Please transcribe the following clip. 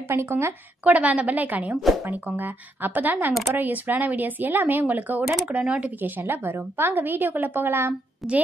பண்ணிக்கோங்க. கூடவே அந்த பெல் ஐக்கானையும் கிளிக் பண்ணிக்கோங்க. அப்போ தான் நாங்கள் போகிற யூஸ்ஃபுல்லான வீடியோஸ் எல்லாமே உங்களுக்கு உடனுக்குடன் நோட்டிஃபிகேஷனில் வரும். வாங்க வீடியோக்குள்ளே போகலாம்.